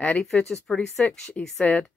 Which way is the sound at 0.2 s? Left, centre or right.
Centre.